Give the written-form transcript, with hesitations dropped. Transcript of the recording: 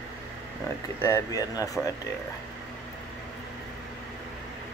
Okay, that'd be enough right there.